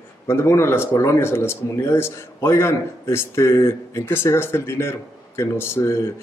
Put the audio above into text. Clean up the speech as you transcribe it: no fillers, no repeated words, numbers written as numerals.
Cuando va uno a las colonias, a las comunidades, oigan, ¿en qué se gasta el dinero que nos